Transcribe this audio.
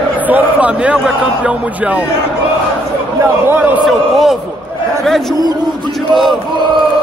Só o Flamengo é campeão mundial. E agora o seu povo pede o mundo de novo.